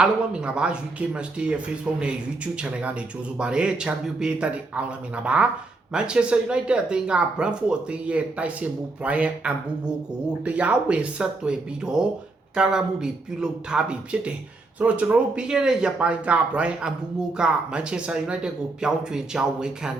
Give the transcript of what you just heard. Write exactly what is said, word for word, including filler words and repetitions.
အားလုံးပဲမင်္ဂလာပါ။ U K Match Day ရဲ့ Facebook နဲ့ YouTube Channel ကနေကြိုဆိုပါရစေ။ Champion ပေးတက်တဲ့အားလုံးမင်္ဂလာပါ။ Manchester United အသင်းက Brentford အသင်းရဲ့တိုက်စစ်မှူး Bryan Mbeumo ကိုတရားဝင်ဆက်သွယ်ပြီးတော့ကမ်းလှမ်းမှုတွေပြုလုပ်ထားပြီးဖြစ်တယ်။ဆိုတော့ကျွန်တော်တို့ပြီးခဲ့တဲ့ရက်ပိုင်းက Bryan Mbeumo က Manchester United ကိုပြောင်းရွှေ့ကြောင်းဝန်ခံ။